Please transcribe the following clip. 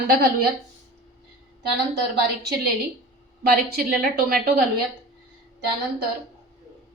कांदा घालूयात. त्यानंतर बारीक चिरलेला टोमॅटो घालूयात. त्यानंतर.